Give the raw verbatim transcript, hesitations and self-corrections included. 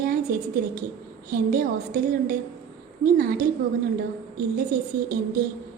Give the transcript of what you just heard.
ചേച്ചി തിരക്കി. എന്റെ ഹോസ്റ്റലിലുണ്ട്. നീ നാട്ടിൽ പോകുന്നുണ്ടോ? ഇല്ല ചേച്ചി. എന്തേ?